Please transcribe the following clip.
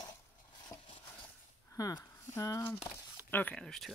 Huh. Okay, there's two.